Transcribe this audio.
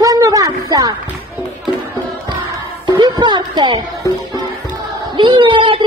Quando passa? Più forte! Viva la